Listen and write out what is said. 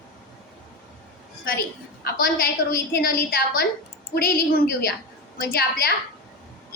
Sorry, आपण काय करू, इथे न लिहिता आपण पुढे लिहून घेऊया, म्हणजे आपल्या.